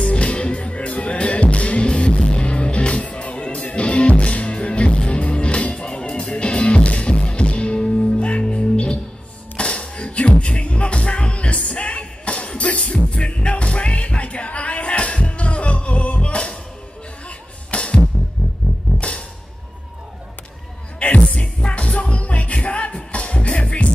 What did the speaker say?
And let me You came around to say that you've been away like I had love. And if I don't wake up every